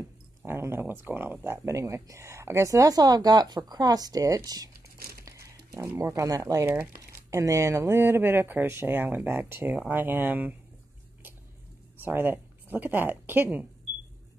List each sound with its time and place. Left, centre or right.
0.5 s speech: right
1.7 s speech: right
5.9 s speech: right
12.0 s speech: right